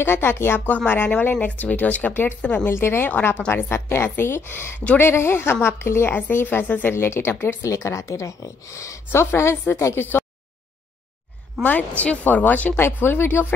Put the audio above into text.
ताकि आपको हमारे आने वाले नेक्स्ट वीडियोज के अपडेट्स मिलते रहे और आप हमारे साथ में ऐसे ही जुड़े रहे। हम आपके लिए ऐसे ही फैशन से रिलेटेड अपडेट्स लेकर आते रहें। So friends, thank you so much for watching my full video.